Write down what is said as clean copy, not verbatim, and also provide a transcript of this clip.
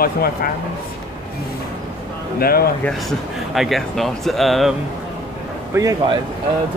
Hi to my fans? No, I guess not. But yeah, guys,